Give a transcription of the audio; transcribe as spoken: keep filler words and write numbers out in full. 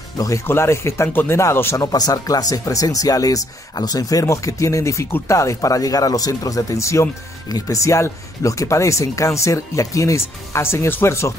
Los escolares que están condenados a no pasar clases presenciales, a los enfermos que tienen dificultades para llegar a los centros de atención, en especial los que padecen cáncer y a quienes hacen esfuerzos.